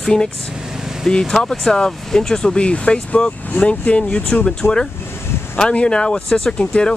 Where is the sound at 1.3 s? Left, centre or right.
Centre; by 4.5 s left.